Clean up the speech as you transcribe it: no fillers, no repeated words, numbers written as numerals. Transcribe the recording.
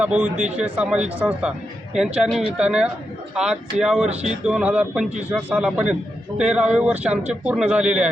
बहुउद्देशीय सामाजिक संस्था यांच्या निमित्ताने आज यावर्षी 2025 या सालापर्यंत 13वे वर्ष आमचे पूर्ण झालेले आहे.